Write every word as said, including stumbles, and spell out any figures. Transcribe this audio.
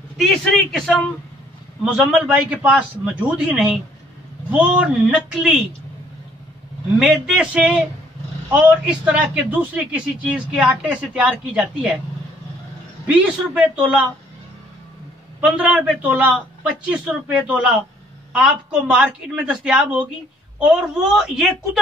तीसरी किस्म मुजम्मल भाई के पास मौजूद ही नहीं, वो नकली मैदे से और इस तरह के दूसरी किसी चीज़ के आटे से तैयार की जाती है। बीस रुपए तोला, पंद्रह रुपए तोला, पच्चीस रुपए तोला आपको मार्केट में दस्तयाब होगी। और वो ये कुदरत।